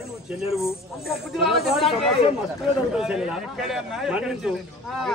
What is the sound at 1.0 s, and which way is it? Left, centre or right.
Speech, centre.